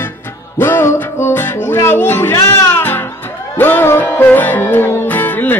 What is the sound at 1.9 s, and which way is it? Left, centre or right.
Speech, left.